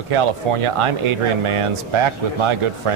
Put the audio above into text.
California. I'm Adrian Manz, back with my good friend.